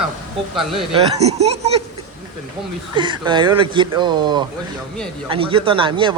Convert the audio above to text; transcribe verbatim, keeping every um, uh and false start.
คบกันเลยเด้ มันเป็นพรหมลิขิต เออธุรกิจโอ้ ผัวเดียวเมียเดียว อันนี้อยึดตัวหนาเมีย